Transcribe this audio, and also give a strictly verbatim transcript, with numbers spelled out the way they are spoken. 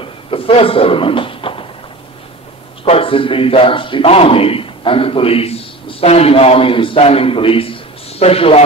The first element is quite simply that the army and the police, the standing army and the standing police, specialized.